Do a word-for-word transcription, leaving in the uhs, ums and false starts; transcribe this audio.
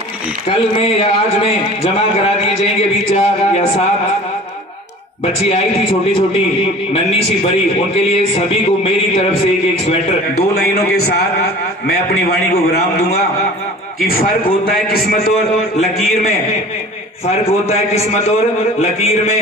कल में या आज में जमा करा दिए जाएंगे। अभी चार या सात बच्ची आई थी छोटी छोटी नन्ही सी बरी, उनके लिए सभी को मेरी तरफ से एक एक स्वेटर। दो लाइनों के साथ मैं अपनी वाणी को विराम दूंगा कि फर्क होता है किस्मत और लकीर में, फर्क होता है किस्मत और लकीर में।